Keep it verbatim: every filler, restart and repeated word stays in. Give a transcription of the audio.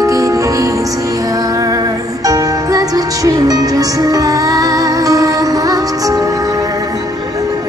It easier. Let the children's laughter.